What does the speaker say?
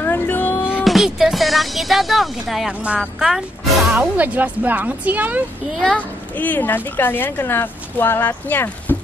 Dong. Ih, terserah kita dong, kita yang makan. Tahu nggak jelas banget sih kamu. Iya. Ih, nanti kalian kena kualatnya.